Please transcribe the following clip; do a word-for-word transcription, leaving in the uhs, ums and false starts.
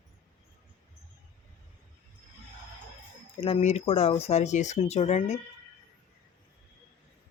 ఇలా మీరు కూడా ఒకసారి చేసుకుని చూడండి.